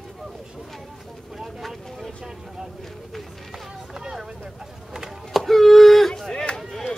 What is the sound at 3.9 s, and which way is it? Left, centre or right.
Vehicle, centre.